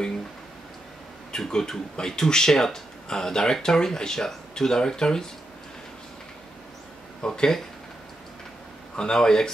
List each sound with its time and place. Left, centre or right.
1.3 s speech: centre
7.2 s speech: centre
8.9 s speech: centre